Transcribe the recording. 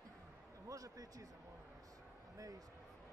Možete ići iza, molim vas, a ne ispred.